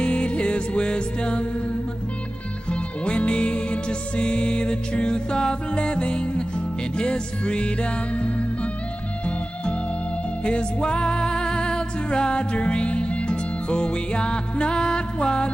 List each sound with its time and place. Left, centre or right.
0.0 s music: left
2.7 s music: left
10.4 s music: left